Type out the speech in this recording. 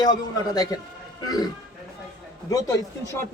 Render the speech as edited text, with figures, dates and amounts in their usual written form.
হবে ওনাটা দেখেন, দ্রুত স্ক্রিনশট।